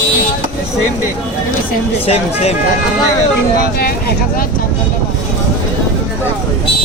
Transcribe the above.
Same. Same same. 3 ঘন্টা 1000, 4 ঘন্টা 500।